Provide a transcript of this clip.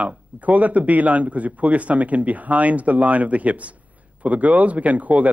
We call that the B line because you pull your stomach in behind the line of the hips. For the girls, we can call that